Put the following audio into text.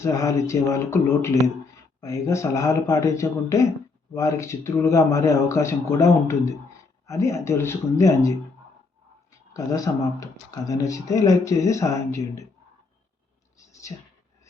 సలహాలు ఇచ్చే వాళ్ళకు లోటు లేదు. పైగా సలహాలు పాటించకుంటే వారికి శత్రువులుగా మారే అవకాశం కూడా ఉంటుంది అని తెలుసుకుంది అంజి. కథ సమాప్తం. కథ నచ్చితే లైక్ చేసి సహాయం చేయండి.